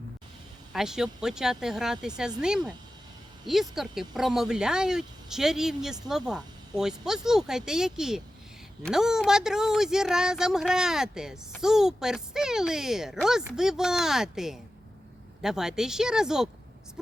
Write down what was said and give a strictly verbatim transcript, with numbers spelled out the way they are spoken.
А щоб почати гратися з ними, іскорки промовляють чарівні слова. Ось послухайте, які. Нумо, друзі, разом грати, суперсили розвивати. Давайте ще разок.